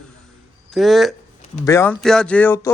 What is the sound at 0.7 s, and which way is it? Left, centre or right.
A man's voice, centre.